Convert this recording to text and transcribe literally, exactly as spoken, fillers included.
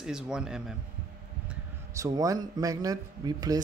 Is one millimeter. So one magnet we place.